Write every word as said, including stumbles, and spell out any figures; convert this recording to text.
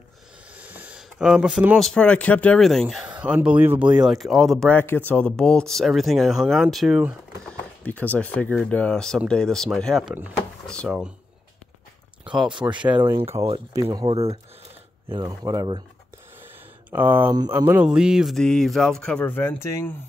Um, but for the most part, I kept everything. Unbelievably, like all the brackets, all the bolts, everything I hung on to, because I figured uh, someday this might happen. So, call it foreshadowing, call it being a hoarder, you know, whatever. Um, I'm gonna leave the valve cover venting.